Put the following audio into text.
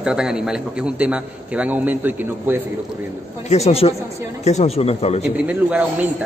Tratan animales, porque es un tema que va en aumento y que no puede seguir ocurriendo. ¿Qué sanción establece? En primer lugar, aumenta.